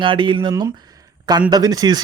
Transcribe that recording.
അങ്ങാടിയിൽ നിന്നും കണ്ടതിന്.